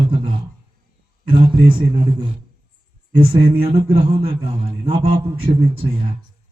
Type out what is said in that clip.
అవుతున్నావు? రాత్రి యేసయ్యని అడుగు, యేసయ్య నీ అనుగ్రహం నాకు కావాలి, నా పాపం క్షమించయ్యా.